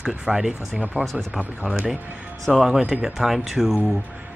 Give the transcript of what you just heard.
Good Friday for Singapore, so it's a public holiday. So I'm going to take that time to